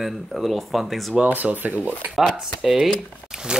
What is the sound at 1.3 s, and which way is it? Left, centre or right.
Speech, right.